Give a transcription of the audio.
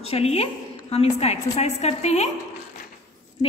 चलिए हम इसका एक्सरसाइज करते हैं।